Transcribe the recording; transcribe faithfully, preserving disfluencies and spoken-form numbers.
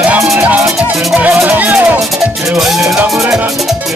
La morena, que se mueva la morena, que baile la morena.